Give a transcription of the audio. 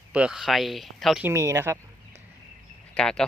เปลือกไข่เท่าที่มีนะครับ กากกา